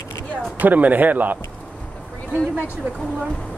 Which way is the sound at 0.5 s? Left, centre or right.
Right.